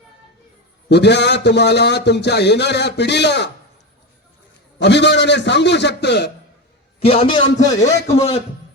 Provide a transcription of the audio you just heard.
उद्या तुम्हाला तुमच्या येणाऱ्या पिढीला अभिमानाने सांगू शकतं की आम्ही आमचं एक मत.